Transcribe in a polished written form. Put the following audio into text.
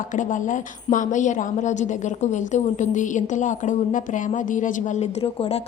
అక్కడ వాళ్ళ మామయ్య రామరాజు దగ్గరకు వెళ్తూ ఉంటుంది. ఇంతలో అక్కడ ఉన్న ప్రేమ, ధీరజ్ వాళ్ళిద్దరూ కూడా.